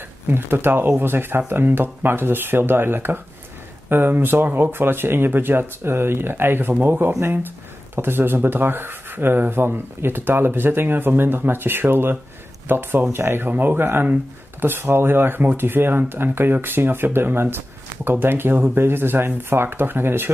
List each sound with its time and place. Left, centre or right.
0.3 s speech: right